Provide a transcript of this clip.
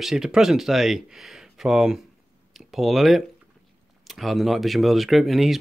Received a present today from Paul Elliott on the Night Vision Builders Group, and he's